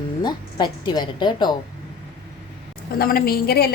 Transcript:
ഒന്ന് പറ്റി വരട്ടെ കേട്ടോ. അപ്പം നമ്മുടെ മീൻകറി.